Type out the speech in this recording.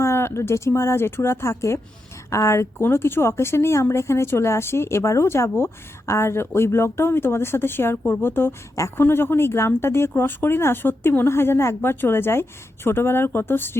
জেঠিমারা জেঠুরা থাকে। আর কোনো কিছু অকেশনেই আমরা এখানে চলে আসি, এবারেও যাব। আর ওই ব্লগটাও আমি তোমাদের সাথে শেয়ার করব। তো এখনও যখন এই গ্রামটা দিয়ে ক্রস করি না, সত্যি মনে হয় যেন একবার চলে যাই। ছোটোবেলার কত স্মৃতি।